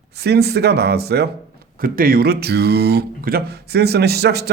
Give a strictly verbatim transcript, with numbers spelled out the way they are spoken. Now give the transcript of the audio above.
Since가 나왔어요. 그때 이후로 쭉, 그죠? Since는 시작 시점.